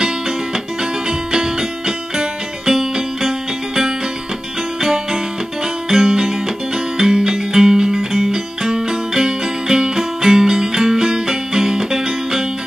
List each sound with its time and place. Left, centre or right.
1.3 s music: centre